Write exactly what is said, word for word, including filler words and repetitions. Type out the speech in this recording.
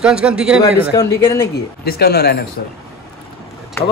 Discount চিছকাউণ্ট দি কেনে? Discount দি কেনে নেকি? ডিছকাউণ্ট হয় ৰাইনক্সৰ।